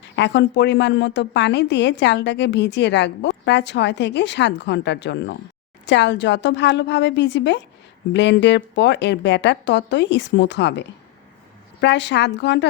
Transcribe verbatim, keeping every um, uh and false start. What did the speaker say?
এখন পরিমাণ মতো পানি দিয়ে চালটাকে ভিজিয়ে রাখবো প্রায় ছয় থেকে সাত ঘন্টার জন্য। চাল যত ভালোভাবে ভিজবে, ব্লেন্ডের পর এর ব্যাটার ততই স্মুথ হবে। প্রায় সাত ঘন্টা।